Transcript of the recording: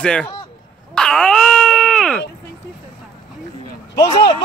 There. Ah! Balls up!